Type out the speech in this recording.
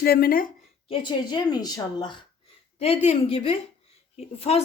İşlemine geçeceğim inşallah. Dediğim gibi fazla.